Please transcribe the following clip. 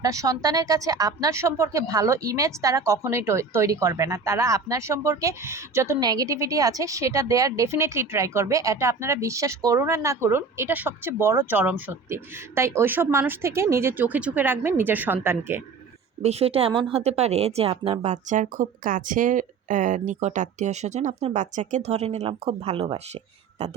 আপনার সন্তানের কাছে আপনার সম্পর্কে ভালো ইমেজ তারা কখনোই তৈরি করবে না। তারা আপনার সম্পর্কে যত নেগেটিভিটি আছে সেটা দেওয়ার ডেফিনেটলি ট্রাই করবে। এটা আপনারা বিশ্বাস করুন আর না করুন, এটা সবচেয়ে বড় চরম সত্যি। তাই ওইসব মানুষ থেকে নিজের চোখে চোখে রাখবেন নিজের সন্তানকে। বিষয়টা এমন হতে পারে যে আপনার বাচ্চার খুব কাছের নিকট আত্মীয় স্বজন আপনার বাচ্চাকে ধরে নিলাম খুব ভালোবাসে। তাদের।